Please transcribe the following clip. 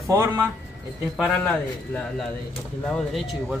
Forma, este es para la de este lado derecho, igual.